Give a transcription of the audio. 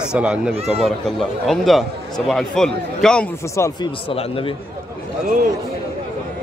الصلاة على النبي تبارك الله. عمدة صباح الفل. كم في الفصال فيه بالصلاة على النبي؟ الو.